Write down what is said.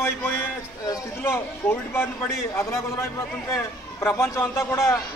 అయిపోయే స్థితిలో కోవిడ్ బారిన పడి అతలాకుతలం అయిపోతుంటే ప్రపంచం అంతా కూడా.